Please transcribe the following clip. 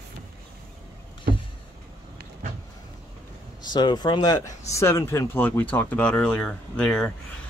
So from that 7-pin plug we talked about earlier there,